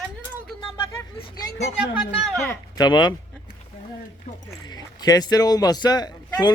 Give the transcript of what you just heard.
Memnun olduğundan bak hep yengen yapanlar var. Tamam. Kestane olmazsa.